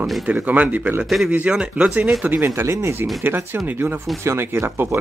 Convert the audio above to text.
Nei telecomandi per la televisione, lo zainetto diventa l'ennesima iterazione di una funzione che era popolare.